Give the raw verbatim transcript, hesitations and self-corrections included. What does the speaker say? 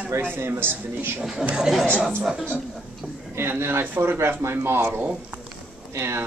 Very famous Venetian Renaissance artist. And then I photographed my model, and.